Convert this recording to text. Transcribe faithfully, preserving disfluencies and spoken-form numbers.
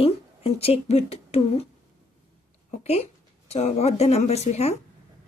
And check with two. Okay, so what the numbers we have?